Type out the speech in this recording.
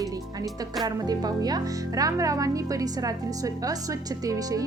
आणि तक्रारमध्ये पाहूया, रामरावांनी परिसरातील अस्वच्छतेविषयी.